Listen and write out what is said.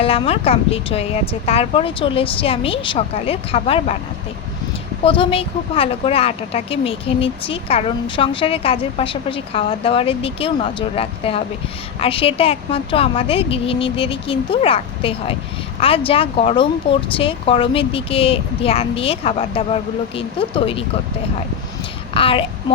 আমার কমপ্লিট হয়ে গেছে। তারপরে চলে এসেছি আমি সকালের খাবার বানাতে। প্রথমেই খুব ভালো করে আটাটাকে মেখে নিচ্ছি, কারণ সংসারে কাজের পাশাপাশি খাবার দাবারের দিকেও নজর রাখতে হবে, আর সেটা একমাত্র আমাদের গৃহিণীদেরই কিন্তু রাখতে হয়। আর যা গরম পড়ছে, গরমের দিকে ধ্যান দিয়ে খাবার দাবারগুলো কিন্তু তৈরি করতে হয়। আর।